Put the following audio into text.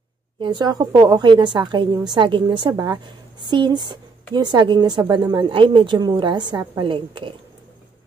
Yan, so ako po, okay na sa akin yung saging na saba since yung saging na saba naman ay medyo mura sa palengke.